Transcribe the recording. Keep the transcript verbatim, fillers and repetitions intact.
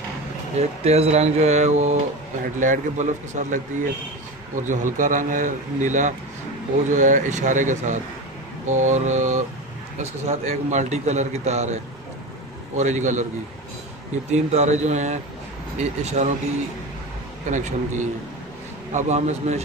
एक तेज़ रंग जो है वो हेडलाइट के बल्ब के साथ लगती है और जो हल्का रंग है नीला वो जो है इशारे के साथ, और इसके साथ एक मल्टी कलर की तार है ऑरेंज कलर की। ये तीन तारें जो हैं ये इशारों की कनेक्शन की हैं। अब हम इसमें।